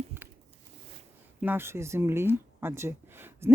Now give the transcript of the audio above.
Нашій землі, адже з